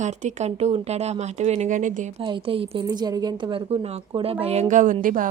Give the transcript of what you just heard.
కార్తీక్ అంటూ ఉంటాడు. ఆ మాట వినగానే దీప అయితే ఈ పెళ్లి జరిగేంత వరకు నాకు కూడా భయంగా ఉంది.